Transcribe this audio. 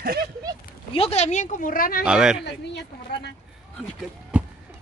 Yo también como rana. A ver. Las niñas como rana.